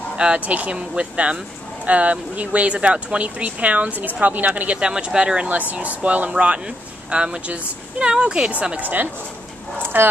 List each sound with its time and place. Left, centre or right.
0.2 s speech: right
5.5 s speech: right
8.7 s a woman's voice: right